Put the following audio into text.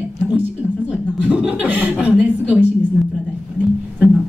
美味しくなさそうやな。でもね、すごい美味しいんです、ナンプラー大福はね。その。